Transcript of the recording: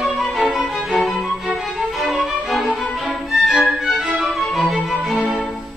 (no speech)